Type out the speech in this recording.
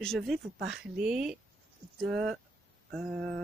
Je vais vous parler de